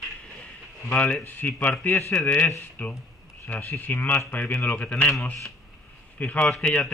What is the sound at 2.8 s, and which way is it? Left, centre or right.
Speech, left.